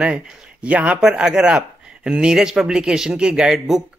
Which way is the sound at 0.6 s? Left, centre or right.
Right.